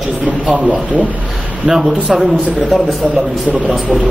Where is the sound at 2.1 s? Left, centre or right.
Centre.